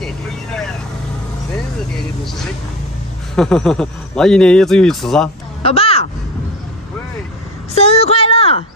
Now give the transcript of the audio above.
生日年年都是生。那一年也只有一次噻。老爸，生日快乐！